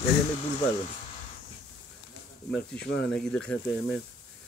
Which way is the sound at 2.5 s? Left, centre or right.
Centre.